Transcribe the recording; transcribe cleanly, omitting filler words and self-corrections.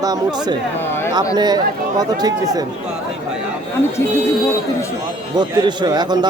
দাম উঠছে, আপনি কত ঠিক দিচ্ছেন? আমি ঠিক দিচ্ছি 3200। 3200। এখন।